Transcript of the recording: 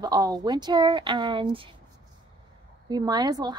All winter, and we might as well